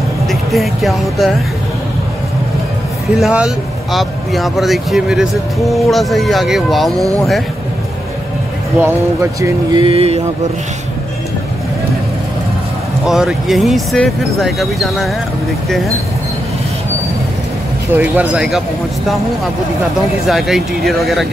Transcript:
देखते हैं क्या होता है। फ़िलहाल आप यहाँ पर देखिए, मेरे से थोड़ा सा ही आगे वाव मोमो है। वाव मोमो का चेन ये यहाँ पर, और यहीं से फिर जायका भी जाना है। अभी देखते हैं, तो एक बार जायका पहुँचता हूँ, आपको दिखाता हूँ कि जायका इंटीरियर वगैरह।